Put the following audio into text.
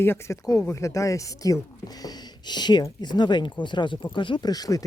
Як святково виглядає стіл. Ще із новенького зразу покажу. Прийшли.